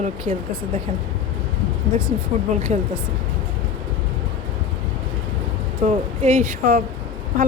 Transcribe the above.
খেলতেছে, দেখেন, দেখছেন ফুটবল খেলতেছে। তো এই সব।